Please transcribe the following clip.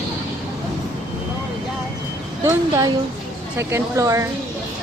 Doon tayo. Second floor.